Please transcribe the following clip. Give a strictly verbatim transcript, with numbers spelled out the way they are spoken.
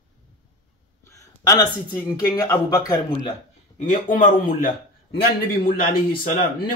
Ana siti nkenge Abubakar mulla, nge Umaru mulla, nge Annabi mulla alayhi salam. Ne.